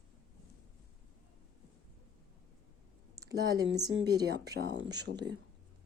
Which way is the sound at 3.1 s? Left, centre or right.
Centre.